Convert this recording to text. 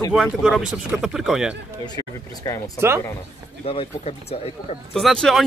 Próbowałem tego robić na przykład na Pyrkonie. Ja już się wypryskałem od samego rana. Dawaj, pokabica, ej, pokabica. To znaczy oni